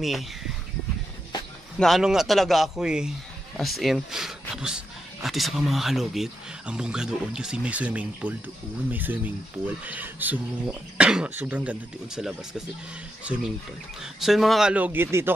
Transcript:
Me. Na ano nga talaga ako eh. As in. Tapos, at isa pa mga kalugit, ang bongga doon kasi may swimming pool doon, may swimming pool. So, sobrang ganda doon sa labas kasi swimming pool. So, yung mga kalugit, dito.